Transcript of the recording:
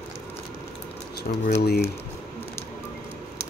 Some really